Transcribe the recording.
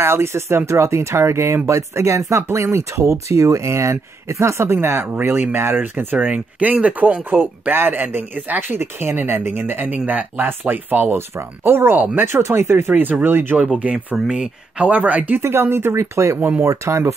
System throughout the entire game, but again, it's not blatantly told to you, and it's not something that really matters considering getting the quote-unquote bad ending is actually the canon ending and the ending that Last Light follows from. Overall, Metro 2033 is a really enjoyable game for me. However, I do think I'll need to replay it one more time.